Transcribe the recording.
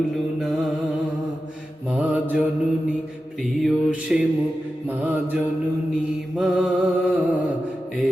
তুলনা। মা জননী প্রিয় সে মুখ, মা জননী মা।